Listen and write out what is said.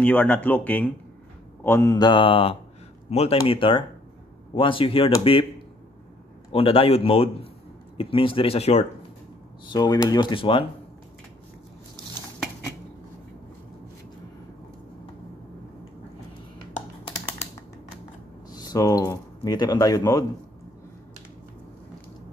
You are not looking on the multimeter, once you hear the beep on the diode mode, it means there is a short. So we will use this one. So negative on diode mode.